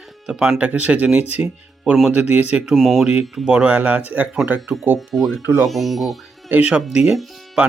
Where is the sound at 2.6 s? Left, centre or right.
Centre.